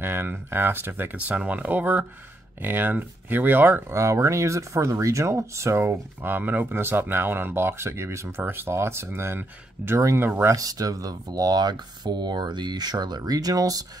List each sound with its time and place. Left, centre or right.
0.0 s speech: right
3.9 s speech: right
10.5 s speech: right